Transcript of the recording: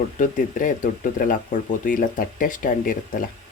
ದೊಡ್ಡದಿದ್ದರೆ ದೊಡ್ಡದ್ರಲ್ಲಿ ಹಾಕ್ಕೊಳ್ಬೋದು, ಇಲ್ಲ ತಟ್ಟೆ ಸ್ಟ್ಯಾಂಡ್ ಇರುತ್ತಲ್ಲ.